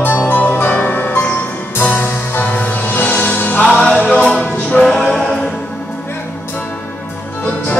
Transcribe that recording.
I don't dread the